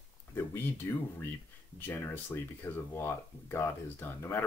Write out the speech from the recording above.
That we do reap generously because of what God has done. No matter